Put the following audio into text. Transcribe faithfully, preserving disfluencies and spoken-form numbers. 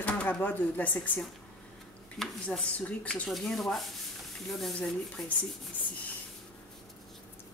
Rabats de, de la section. Puis vous assurez que ce soit bien droit. Puis là, bien, vous allez presser ici.